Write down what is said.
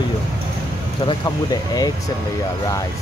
So that come with the eggs and the rice.